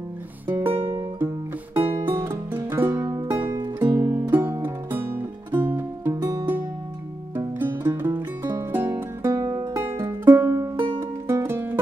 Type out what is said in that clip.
(no speech)